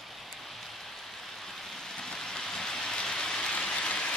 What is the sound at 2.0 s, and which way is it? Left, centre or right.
Rain, centre.